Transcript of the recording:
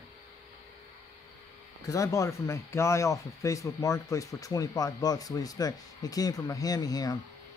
Because I bought it from a guy off of Facebook Marketplace for 25 bucks, so what do you expect? It came from a Hammy Ham.